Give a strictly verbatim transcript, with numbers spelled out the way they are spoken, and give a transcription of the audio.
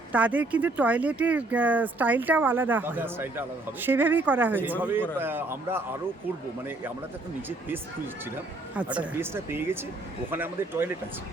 তাদের কিন্তু টয়লেটের স্টাইলটাও আলাদা হয়। তাদের স্টাইলটা আলাদা হবে। সেভাবেই করা হয়েছে। সেইভাবে আহ, আমরা আরও করব, মানে আমরা তো একটা নিচে পেস খুঁজছিলাম, আচ্ছা। একটা পেসটা পেয়ে গেছি, ওখানে আমাদের টয়লেট আছে।